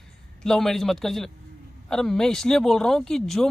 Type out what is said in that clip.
Love marriage मत कर। अरे मैं इसलिए बोल रहा हूँ कि जो